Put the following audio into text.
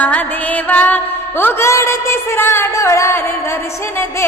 देवा, उघड तिसरा डोळा रे, दर्शन दे.